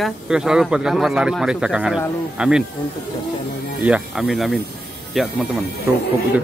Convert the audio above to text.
Sukses selalu buat customer, laris manis dagangannya. Amin. Untuk Jos Channelnya. Iya, amin amin. Ya teman-teman, cukup itu.